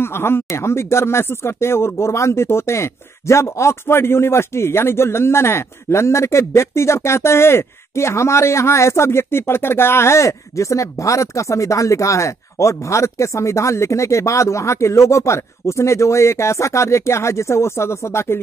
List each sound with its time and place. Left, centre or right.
0.0 s speech: left